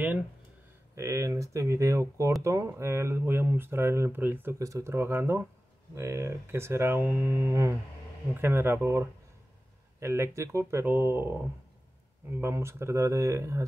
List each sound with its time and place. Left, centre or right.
0.9 s speech: right
4.6 s speech: right
12.3 s speech: right